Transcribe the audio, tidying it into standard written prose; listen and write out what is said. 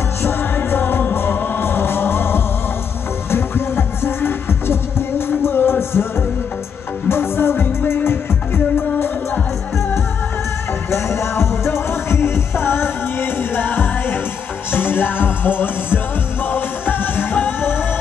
Try no more. Đêm khuya lạnh giá trong tiếng mưa rơi, mong sao bình minh kia mơ lại tới. Ngày nào đó khi ta nhìn lại, chỉ là một giấc mộng tan vỡ.